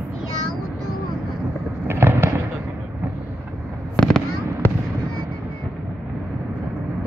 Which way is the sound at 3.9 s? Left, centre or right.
Centre.